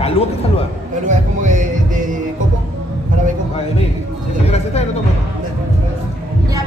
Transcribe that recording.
¿Calúa qué es Calúa? Calúa es como de coco, jarabe de coco. Ah, de maíz. Sí, gracias, está bien, no tomo. Ya.